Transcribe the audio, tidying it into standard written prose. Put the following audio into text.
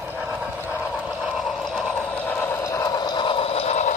(no speech)